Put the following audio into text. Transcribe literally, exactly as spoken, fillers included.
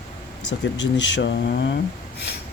Sakit dyan ni siya.